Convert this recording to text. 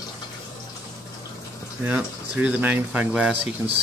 Yep, through the magnifying glass you can